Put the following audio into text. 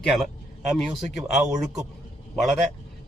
ആ മ്യൂസിക്കും ആ ഒഴുക്കും വളരെ.